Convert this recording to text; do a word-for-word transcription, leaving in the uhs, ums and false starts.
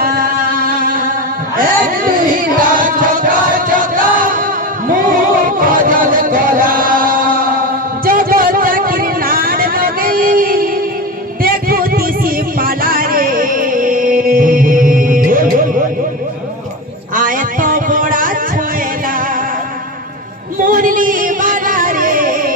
ଏକ ଦୁଇଟା ଛକା ଛକା, ମୁହଁ କଜଲ କଲା। ଜଗତ ଚାକିରି ନାଡ଼ ଲଗେଇ ଦେଖୁଥିସି ପାଲାରେ। ଆଏ ତ ବଡ଼ା ଛଏଲା ମୁରଲି ବାଲା ରେ।